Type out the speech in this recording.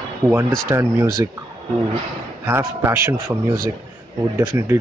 who understand music, who have passion for music, would definitely